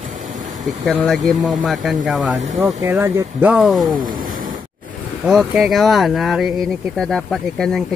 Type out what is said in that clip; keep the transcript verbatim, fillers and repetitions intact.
Ikan lagi mau makan kawan. Oke, lanjut, go. Oke kawan, hari ini kita dapat ikan yang kecil.